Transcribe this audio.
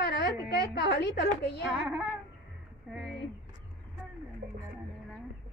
Para ver que quede cabalito lo que lleva. Ajá. Sí. Ay, linda la nena.